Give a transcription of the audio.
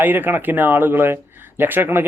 ആയിരക്കണക്കിന് ആളുകളെ, ലക്ഷക്കണക്കിന്.